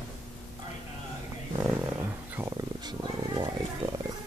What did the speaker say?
I don't know, collar looks a little wide, but.